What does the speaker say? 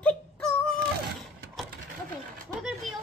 Pickle. Okay, we're gonna be.